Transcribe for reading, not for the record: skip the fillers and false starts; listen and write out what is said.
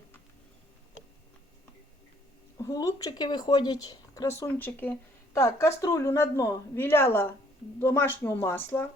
Голубчики виходять, красунчики. Так, каструлю на дно віляла домашнього масла.